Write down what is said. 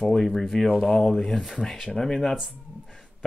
Fully revealed all the information. I mean, that's